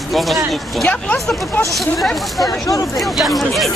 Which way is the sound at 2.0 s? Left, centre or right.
Centre.